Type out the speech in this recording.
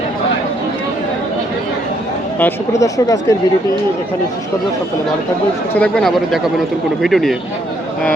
সুপ্রিয় দর্শক, আজকের ভিডিওটি এখানে শেষ করবো। সকলে ভালো থাকবেন, সুস্থ থাকবেন। আবারও দেখাবে নতুন কোনো ভিডিও নিয়ে।